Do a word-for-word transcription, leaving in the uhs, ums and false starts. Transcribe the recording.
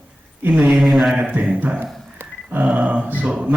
ಇನ್ನು ಏನೇನಾಗತ್ತೆ ಅಂತ. ಸೊ.